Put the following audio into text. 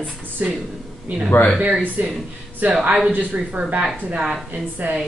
Soon, you know, Right. very soon. So I would just refer back to that and say,